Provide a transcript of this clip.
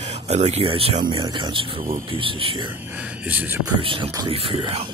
I'd like you guys to help me on a concert for world peace this year. This is a personal plea for your help.